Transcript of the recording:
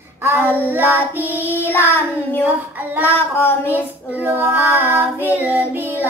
Allati lam yukhlaq misluha fil.